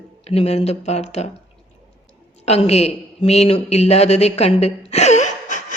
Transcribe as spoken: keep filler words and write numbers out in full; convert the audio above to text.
நிமிர்ந்து பார்த்தாள். அங்கே மீனு இல்லாததைக் கண்டு.